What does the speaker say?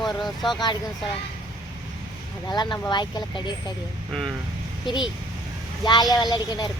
வரும், சோகம் அடிக்கும் சொல்லுவாங்க. அதெல்லாம் நம்ம வாழ்க்கையில் கிடையவே கிடையாது. ஃப்ரீ ஜாலியாக விளையாடிக்கினே இருப்போம்.